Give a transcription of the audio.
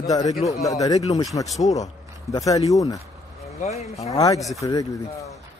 ده رجله، لا ده رجله مش مكسورة، ده فيها ليونه. والله مش عارف. عاجز في الرجل دي.